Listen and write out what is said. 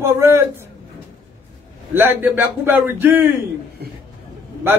Operate like the Bakube regime. By